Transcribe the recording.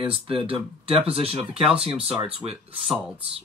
Is the deposition of the calcium salts